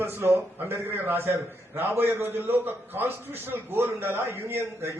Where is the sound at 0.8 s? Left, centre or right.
Right.